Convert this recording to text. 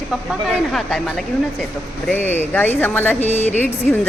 पप्पा काय ना हा काय मला घेऊनच येतो रे. गाईज, आम्हाला ही रीड्स घेऊन.